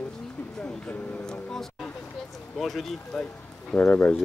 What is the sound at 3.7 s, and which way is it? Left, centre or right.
Speech, left.